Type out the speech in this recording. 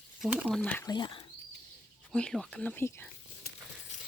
โอ้ย อ่อนมากเลยอะ โอ้ย ลวกกับน้ำพริกอะ